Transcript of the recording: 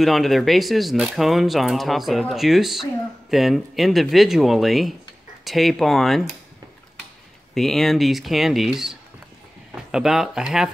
Onto their bases and the cones on top of juice. Then individually tape on the Andes candies about a half.